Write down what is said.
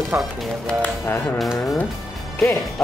Talking about. Okay.